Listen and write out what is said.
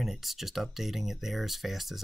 And it's just updating it there as fast as